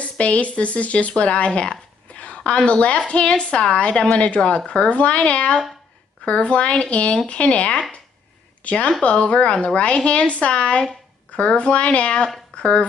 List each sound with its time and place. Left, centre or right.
0.0 s speech: left